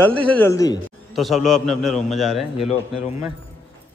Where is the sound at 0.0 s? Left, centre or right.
Centre.